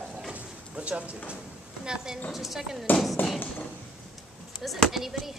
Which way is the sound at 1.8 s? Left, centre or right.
Centre.